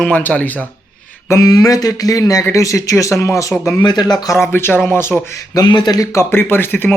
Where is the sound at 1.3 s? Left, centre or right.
Left.